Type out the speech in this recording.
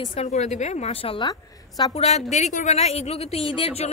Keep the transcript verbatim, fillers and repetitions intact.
Discount করে দিবে মাশাআল্লাহ। সো আপুরা দেরি করবে না, এগুলো কিন্তু ঈদের জন্য।